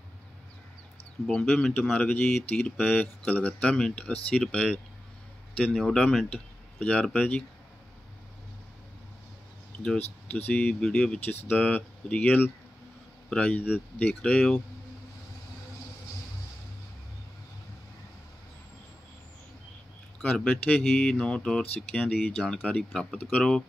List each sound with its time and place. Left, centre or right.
1.2 s speech: centre
5.8 s speech: centre
6.3 s speech: centre
9.9 s speech: left
11.2 s speech: left
20.2 s speech: centre
22.4 s speech: centre
22.7 s speech: centre